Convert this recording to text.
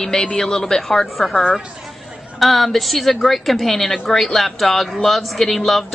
May be a little bit hard for her. But she's a great companion, a great lap dog, loves getting loved